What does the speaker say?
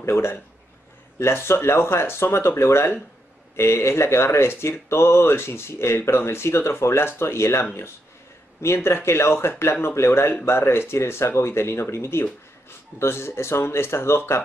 Pleural. La hoja somatopleural es la que va a revestir todo el citotrofoblasto y el amnios, mientras que la hoja esplacnopleural va a revestir el saco vitelino primitivo. Entonces son estas dos capas.